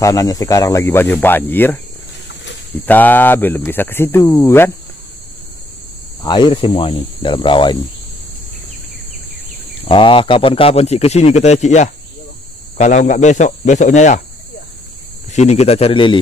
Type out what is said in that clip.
Suasananya sekarang lagi banjir-banjir, kita belum bisa ke situ kan. Air semua ini dalam rawa ini. Ah, kapan-kapan Cik ke sini kita ya Cik ya. Kalau nggak besok, besoknya ya. Ke sini kita cari lele.